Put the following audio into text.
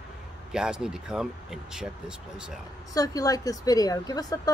You guys need to come and check this place out. So if you like this video, give us a